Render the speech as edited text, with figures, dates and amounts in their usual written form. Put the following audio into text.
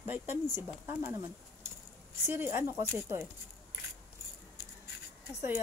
Vitamin C ba? Tama naman. Siri, ano kasi ito eh. Kasi.